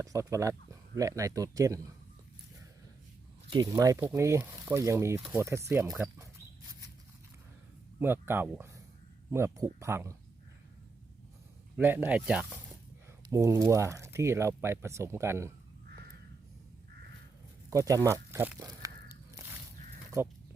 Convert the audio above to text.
ฟอสฟอรัสและไนโตรเจน กิ่งไม้พวกนี้ก็ยังมีโพแทสเซียมครับ เมื่อเก่า เมื่อผุพัง และได้จาก มูลวัวที่เราไปผสมกัน ก็จะหมักครับ ก็